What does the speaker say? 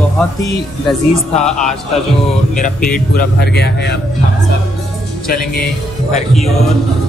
बहुत ही लजीज था आज का, जो मेरा पेट पूरा भर गया है। अब हम सब चलेंगे घर की ओर।